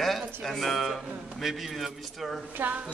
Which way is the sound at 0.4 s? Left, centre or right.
Centre.